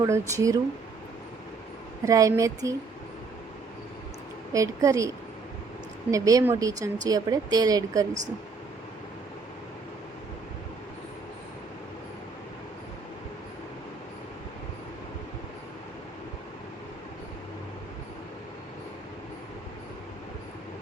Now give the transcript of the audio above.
થોડો જીરું, રાઈ, મેથી એડ કરી અને 2 મોટી ચમચી આપણે તેલ એડ કરીશું.